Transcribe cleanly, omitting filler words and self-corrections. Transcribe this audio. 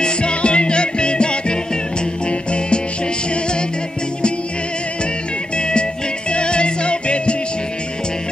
እሷን ደብቋታል ሸሸገብኝ ብዬ ልክሰሰው ቤትሽ።